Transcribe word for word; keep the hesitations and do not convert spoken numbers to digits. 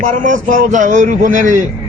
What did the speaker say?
বারো মাস পাওয়া যায় ওই রকমেরই।